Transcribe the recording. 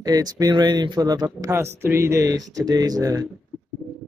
It's been raining for the past 3 days. Today's